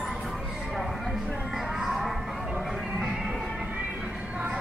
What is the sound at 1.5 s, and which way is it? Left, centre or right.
Music, centre.